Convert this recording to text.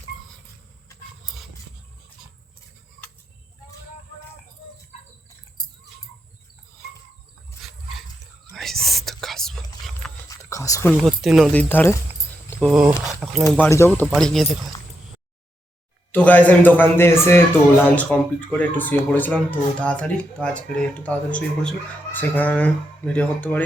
তো কাশফুল ভর্তি নদীর ধারে। তো এখন আমি বাড়ি যাবো, তো বাড়ি গিয়ে দেখা। তো গাইস, আমি দোকান দিয়ে এসে তো লাঞ্চ কমপ্লিট করে একটু শুয়ে পড়েছিলাম। তো তাড়াতাড়ি, তো আজকে একটু তাড়াতাড়ি শুয়ে পড়েছিলাম, সেখানে ভিডিও করতে পারি।